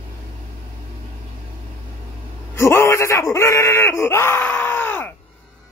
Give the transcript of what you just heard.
Oh, what's that sound? No, no, no, no, no! Ah!